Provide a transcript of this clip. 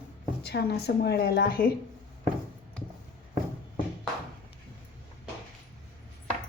छान असं मळलेलं आहे.